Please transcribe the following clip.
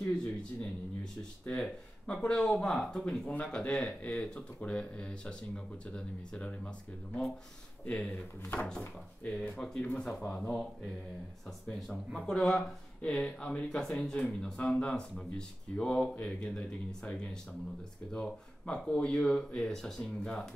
91年に入手して、これを特にこの中で、ちょっとこれ、写真がこちらで見せられますけれども、これにしましょうか。ファキル・ムサファーの、サスペンション、これは、アメリカ先住民のサンダンスの儀式を、現代的に再現したものですけど、こういう、写真が